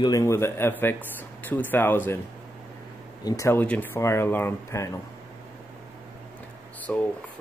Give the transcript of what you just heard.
Dealing with the FX2000 intelligent fire alarm panel. So